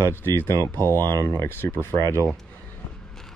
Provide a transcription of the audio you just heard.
Touch these, don't pull on them, like super fragile.